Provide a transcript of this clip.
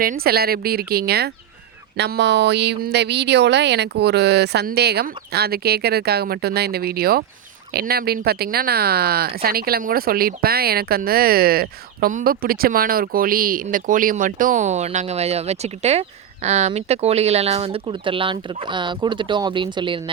Friends எல்லோரும் எப்படி இருக்கீங்க? நம்ம இந்த வீடியோவில் எனக்கு ஒரு சந்தேகம், அது கேட்குறதுக்காக மட்டும்தான் இந்த வீடியோ. என்ன அப்படின்னு பார்த்தீங்கன்னா, நான் சனிக்கிழமை கூட சொல்லியிருப்பேன், எனக்கு வந்து ரொம்ப பிடிச்சமான ஒரு கோழி, இந்த கோழியை மட்டும் நாங்கள் வச்சுக்கிட்டு மித்த கோழிகளெல்லாம் வந்து கொடுத்துடலான்ட்டு கொடுத்துட்டோம் அப்படின்னு சொல்லியிருந்தேன்.